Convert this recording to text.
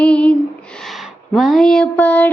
பயப்பட.